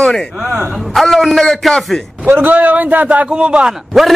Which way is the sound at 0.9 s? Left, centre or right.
Centre.